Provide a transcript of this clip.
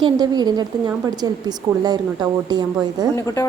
എന്റെ വീടിന്റെ അടുത്ത് ഞാൻ പഠിച്ച LP സ്കൂളിലായിരുന്നു കേട്ടോ വോട്ട് ചെയ്യാൻ പോയത്. ഉണ്ണിക്കുട്ട.